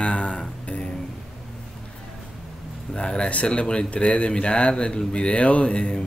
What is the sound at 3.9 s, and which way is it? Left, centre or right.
Speech, left.